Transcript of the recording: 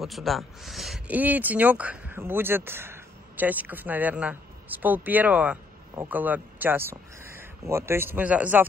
Вот сюда. И тенек будет часиков, наверное, с 12:30, около часу. Вот, то есть мы завтра.